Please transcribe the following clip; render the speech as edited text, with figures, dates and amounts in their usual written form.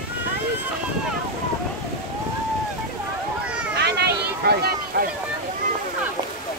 Hai, hai.